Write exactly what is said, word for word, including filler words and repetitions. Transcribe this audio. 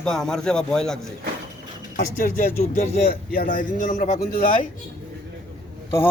বা আমার যে বা ভয় লাগছে। লাস্টের যে যুদ্ধের যে ইয়াটা, এদিন যখন আমরা বাকুন্তে যাই তখন।